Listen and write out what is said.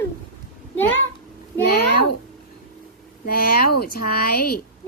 แล้ว แล้วใช้